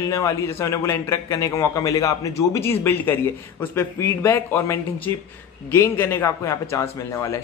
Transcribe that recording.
मिलने वाली है। जैसे मैंने बोला इंटरेक्ट करने का मौका मिलेगा, आपने जो भी चीज़ बिल्ड करी है उस पर फीडबैक और मेंटरशिप गेन करने का आपको यहाँ पे चांस मिलने वाला है।